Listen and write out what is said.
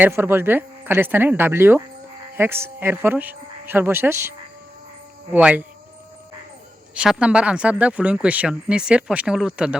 এরপর বসবে খালি স্থানে ডাব্লিউ এক্স, এরপর সর্বশেষ Y. 7 number, answer the following question. নিচের প্রশ্নগুলোর উত্তর দাও।